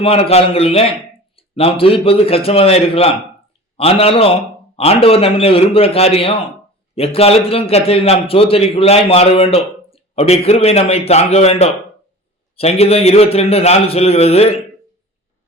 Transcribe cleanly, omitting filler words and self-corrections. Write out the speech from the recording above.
காலங்களில் நாம் துதிப்பது கஷ்டமாக தான் இருக்கலாம். ஆனாலும் ஆண்டவர் நம்மளை விரும்புகிற காரியம், எக்காலத்திலும் கர்த்தரை நாம் சோத்தரிக்குள்ளாய் மாற வேண்டும். அவருடைய கிருபை நம்மை தாங்க வேண்டும். சங்கீதம் 22:4 சொல்கிறது.